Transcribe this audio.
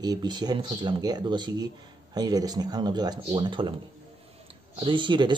ABC ꯍꯥꯏꯅ ꯊꯣꯟꯖꯤꯜꯂꯝꯒꯦ, ꯑꯗꯨꯒ ꯁꯤꯒꯤ ꯍꯥꯏꯗꯤ ꯔꯦꯗꯤꯌꯁꯅꯤ ꯈꯪꯅꯕ ꯖꯒꯥꯁꯤꯅ ꯑꯣꯅ ꯊꯣꯜꯂꯝꯒꯦ꯫ ꯑꯗꯨꯗꯤ ꯁꯤ ꯔꯦꯗꯤꯌꯁ।